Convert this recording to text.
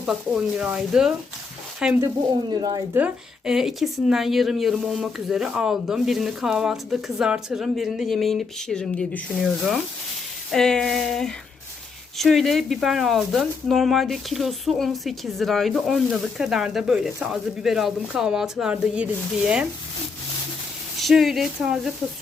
Bak 10 liraydı. Hem de bu 10 liraydı. İkisinden yarım yarım olmak üzere aldım. Birini kahvaltıda kızartırım, birini de yemeğini pişiririm diye düşünüyorum. Şöyle biber aldım. Normalde kilosu 18 liraydı. 10 liralık kadar da böyle taze biber aldım kahvaltılarda yeriz diye. Şöyle taze fasulye.